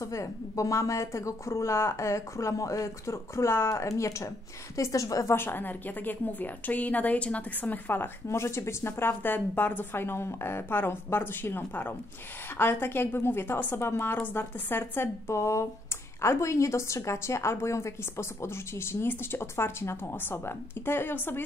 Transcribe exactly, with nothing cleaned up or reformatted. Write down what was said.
Wy, bo mamy tego króla, króla, króla mieczy. To jest też wasza energia, tak jak mówię, czyli nadajecie na tych samych falach. Możecie być naprawdę bardzo fajną parą, bardzo silną parą. Ale tak jakby mówię, ta osoba ma rozdarte serce, bo albo jej nie dostrzegacie, albo ją w jakiś sposób odrzuciliście. Nie jesteście otwarci na tą osobę. I tej osobie